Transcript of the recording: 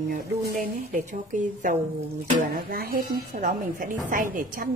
Đun lên ấy, để cho cái dầu dừa nó ra hết nhé. Sau đó mình sẽ đi xay để chắt.